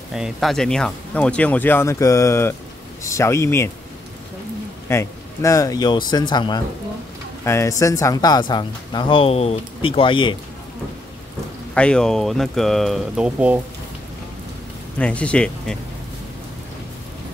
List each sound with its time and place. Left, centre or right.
0.1 s speech: centre
4.8 s speech: centre
11.7 s speech: centre
15.0 s speech: centre